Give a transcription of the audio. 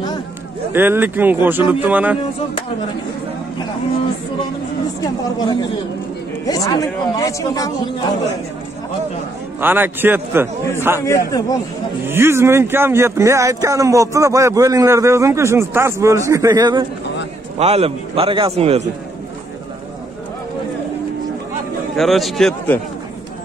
50 ming qo'shilibdi mana. Hech kim. Ana ketdi. 100 ming kam yetdi. Men aytganim bo'pti-da, boya bo'linglar degandim-ku, shuni tars bo'lish kerak edi. Mayli, barakasini bersin. Короче, ketdi.